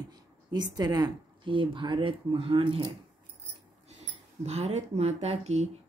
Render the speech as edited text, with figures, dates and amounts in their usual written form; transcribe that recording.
इस तरह ये भारत महान है। भारत माता की।